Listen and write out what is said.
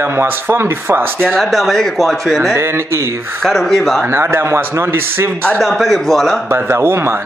Was formed first, Pien Adam aye kikwongo cwene, and then Eve. Ka dong Eva. And Adam was not deceived, Adam pe kibwolo, but the woman.